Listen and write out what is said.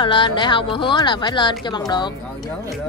Lên để không mà hứa là phải lên cho bằng được. Nhớ rồi.